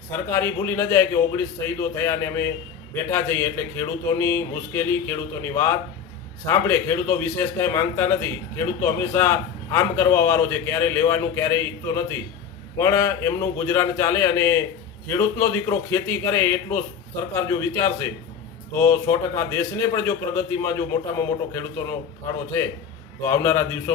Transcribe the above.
સરકાર એ ભૂલી ન જાય કે 19 શહીદો થયા અને અમે બેઠા છીએ, એટલે ખેડૂતોની મુશ્કેલી, ખેડૂતોની વાત સાંભળે. ખેડૂતો વિશેષ કાંઈ માંગતા નથી. ખેડૂતો હંમેશા આમ કરવાવાળો છે, ક્યારે લેવાનું ક્યારે ઈચ્છતો નથી, પણ એમનું ગુજરાન ચાલે અને ખેડૂતનો દીકરો ખેતી કરે એટલો સરકાર જો વિચારશે તો 100% દેશને પણ જો પ્રગતિમાં જો મોટામાં મોટો ખેડૂતોનો ફાળો છે, તો આવનારા દિવસો.